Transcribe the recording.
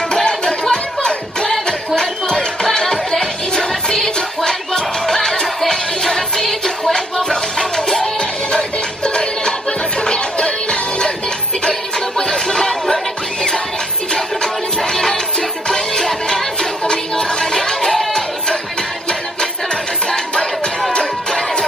Mueve el cuerpo, pa'lante y mueve así tu cuerpo, pa'lante y mueve así tu cuerpo. Adelante, tu vida la puedes cambiar, camina adelante, si quieres lo puedes lograr, no habrá quien te pare, si te propones a llegar, si se puede ya verás, ven conmigo a bailar. Vamos a bailar, ya la fiesta va a empezar, mueve el cuerpo, puedes.